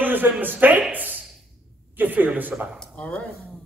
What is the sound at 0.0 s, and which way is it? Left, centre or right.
Speech, right.